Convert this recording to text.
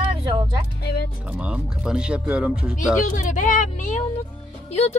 Daha güzel olacak. Evet. Tamam, kapanış yapıyorum çocuklar. Videoları beğenmeyi unut. YouTube.